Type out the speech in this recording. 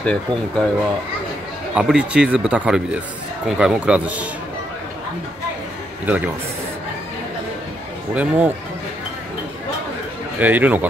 で、今回は炙りチーズ豚カルビです。今回もくら寿司いただきます。これも、いるのか。